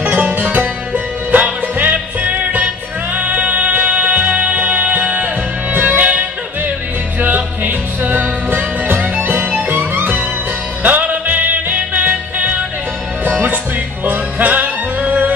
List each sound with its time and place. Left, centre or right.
0.0 s music: right